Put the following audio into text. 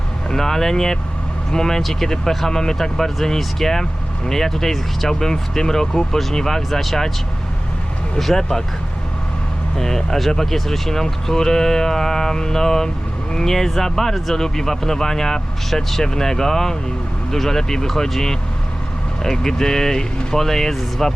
No ale nie w momencie, kiedy pH mamy tak bardzo niskie. Ja tutaj chciałbym w tym roku po żniwach zasiać rzepak. A rzepak jest rośliną, która no, nie za bardzo lubi wapnowania przedsiewnego. Dużo lepiej wychodzi, gdy pole jest.